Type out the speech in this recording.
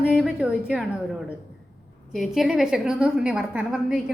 കഴിയുമ്പോൾ ചോദിച്ചതാണ് അവരോട്, ചേച്ചിയല്ലേ വിശക്കണമെന്ന് പറഞ്ഞ് വർത്താനം പറഞ്ഞിരിക്കണം.